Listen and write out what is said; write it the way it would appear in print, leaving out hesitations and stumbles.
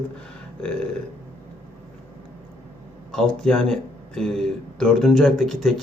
Alt yani dördüncü ayaktaki tek.